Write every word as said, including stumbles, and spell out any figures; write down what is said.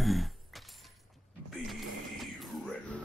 Be.